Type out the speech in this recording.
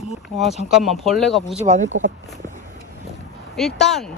와, 잠깐만, 벌레가 무지 많을 것 같아. 일단.